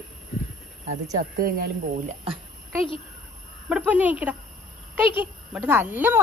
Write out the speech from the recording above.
അത് ചത്തു കഴിഞ്ഞാലും പോവില്ല. കഴിക്ക് ഇവിടെ പൊന്നെ, കഴിക്കടാ, കഴിക്ക്. ഇവിടെ നല്ല.